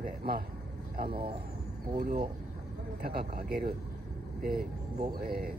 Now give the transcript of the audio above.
まあ、ボールを高く上げる。で、